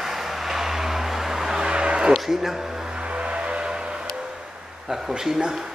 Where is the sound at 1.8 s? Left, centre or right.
Right.